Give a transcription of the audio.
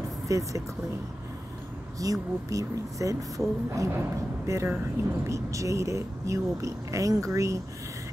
Physically. You will be resentful, you will be bitter, you will be jaded, you will be angry.